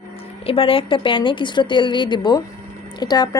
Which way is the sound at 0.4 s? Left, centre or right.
Left.